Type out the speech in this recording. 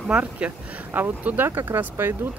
Марки. А вот туда как раз пойдут.